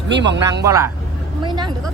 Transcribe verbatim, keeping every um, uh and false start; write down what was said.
มีหม่องนางบ่ล่ะ ไม่นั่งเดี๋ยวก็